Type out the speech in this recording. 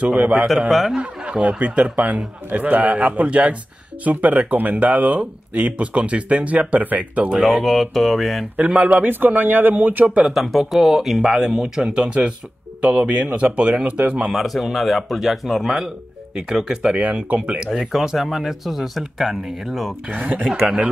Sube, baja. ¿Como Peter Pan? Como Peter Pan. Está Apple Jacks, súper recomendado. Y pues consistencia, perfecto, güey. Logo, todo bien. El malvavisco no añade mucho, pero tampoco invade mucho. Entonces, todo bien. O sea, podrían ustedes mamarse una de Apple Jacks normal y creo que estarían completos. Oye, ¿cómo se llaman estos? ¿Es el Canelo o qué? Canelo.